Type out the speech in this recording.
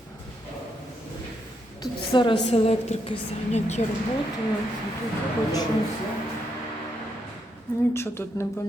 Тут зараз електрики зайняті роботою. Тут хочу. Нічого тут не поміняти.